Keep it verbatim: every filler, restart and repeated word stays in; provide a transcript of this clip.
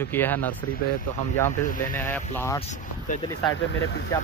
चुकी है नर्सरी पे, तो हम यहाँ पे लेने आए हैं प्लांट्स। तो इधरली साइड पे मेरे पीछे आप।